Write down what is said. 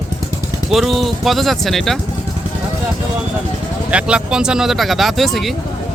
গরু কত যাচ্ছেন এটা? 1,55,000 টাকা। দাঁত হয়েছে কি?